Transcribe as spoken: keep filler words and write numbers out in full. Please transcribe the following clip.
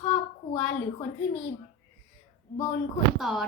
ครอบครัวหรือคนที่มี บุญคุณต่อ